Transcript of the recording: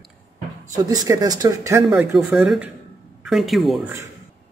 So this capacitor 10 microfarad, 20 volt.